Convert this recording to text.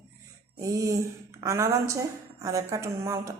এই আনার আনছে আর এক কার্টুন মালটা।